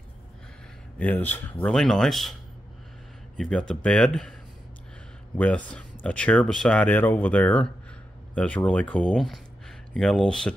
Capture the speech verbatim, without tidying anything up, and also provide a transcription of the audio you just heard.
Is really nice. You've got the bed with a chair beside it over there. That's really cool. You got a little